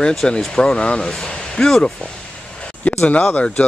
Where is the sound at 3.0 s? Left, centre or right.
Left.